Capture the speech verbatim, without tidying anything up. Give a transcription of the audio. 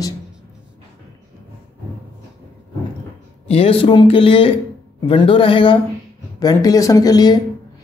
ये इस रूम के लिए विंडो रहेगा वेंटिलेशन के लिए।